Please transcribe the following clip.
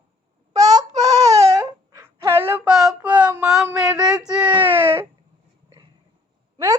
পাপা, hello papa, মা মেরেছে।